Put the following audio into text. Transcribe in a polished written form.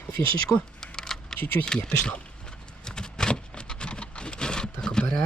Фішечку. Чуть-чуть є, пішло. Так, обережно.